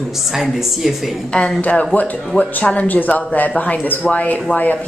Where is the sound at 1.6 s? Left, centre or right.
Left.